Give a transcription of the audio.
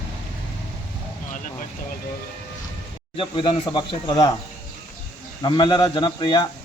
KGF ವಿಧಾನಸಭಾ ಕ್ಷೇತ್ರದ ನಮ್ಮೆಲ್ಲರ ಜನಪ್ರಿಯ.